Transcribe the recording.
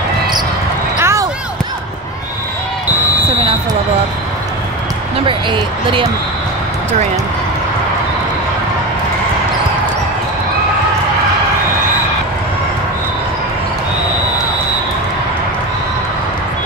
Out! Serving out for Level Up. Number 8, Lydia Duran.